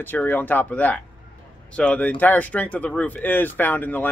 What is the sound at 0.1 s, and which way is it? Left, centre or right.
Speech, centre.